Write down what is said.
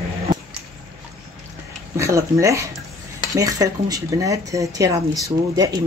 نخلط مليح. ما يخفالكمش البنات تيراميسو دائما.